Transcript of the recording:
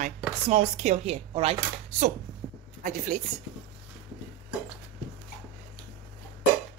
Small scale here, all right? So I deflate.